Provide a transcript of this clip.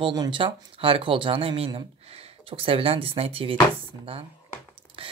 Olunca harika olacağına eminim. Çok sevilen Disney TV dizisinden.